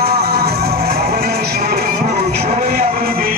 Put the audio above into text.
Governance ఎప్పుడు చూడని అభివృద్ధి.